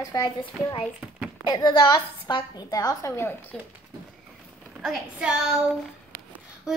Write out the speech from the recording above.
But I just realized they're also sparkly. They're also really cute. Okay, so we